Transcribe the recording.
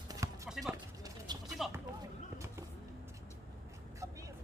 Спасибо. Спасибо.